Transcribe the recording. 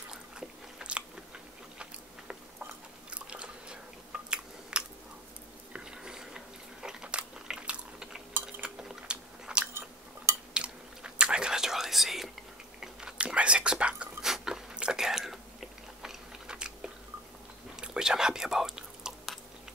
I can literally see my six pack again, which I'm happy about.